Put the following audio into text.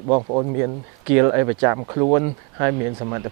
បងប្អូនមាន skill អីប្រចាំខ្លួនហើយមានសមត្ថ។